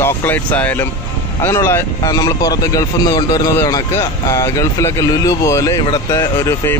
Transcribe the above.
Chocolates ആയാലും അങ്ങനെയുള്ള നമ്മൾ പുറത്ത് ഗൾഫിൽ നിന്ന് കൊണ്ടുവരുന്നത് കണക്ക് ഗൾഫിലൊക്കെ ലുലു പോലെ ഇവിടുത്തെ ഒരു ഫേമസ്.